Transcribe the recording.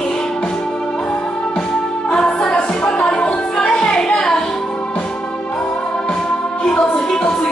荒探しばかりお疲れヘイル。一つ一つ。